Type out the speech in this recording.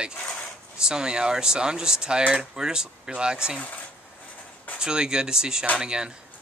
So many hours, so I'm just tired. We're just relaxing. It's really good to see Sean again.